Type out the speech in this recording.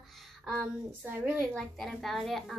So I really like that about it.